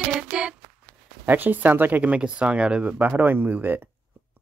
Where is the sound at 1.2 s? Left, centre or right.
Right.